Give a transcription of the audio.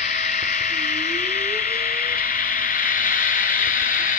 (no speech)